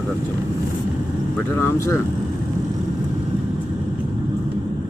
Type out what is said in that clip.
कर चलो बेटे आराम से।